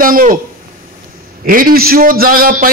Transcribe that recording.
Nango. ADC o jaga pai.